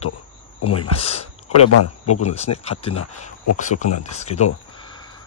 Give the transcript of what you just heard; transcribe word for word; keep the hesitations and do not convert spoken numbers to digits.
と思います。これはまあ僕のですね、勝手な憶測なんですけど。